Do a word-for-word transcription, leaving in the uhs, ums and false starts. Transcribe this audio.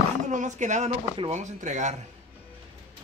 Más que nada, ¿no? Porque lo vamos a entregar.